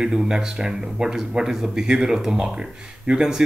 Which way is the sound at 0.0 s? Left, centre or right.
Centre.